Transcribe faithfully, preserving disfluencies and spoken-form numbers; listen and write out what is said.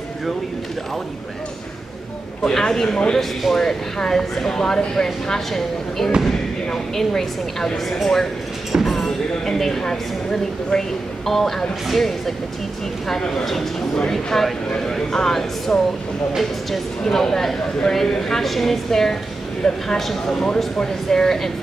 Drew you to the Audi brand? Well, Audi Motorsport has a lot of brand passion in, you know, in racing Audi Sport, um, and they have some really great all Audi series like the T T Cup, the G T three Cup. Uh, so it's just, you know, that brand passion is there, the passion for motorsport is there, and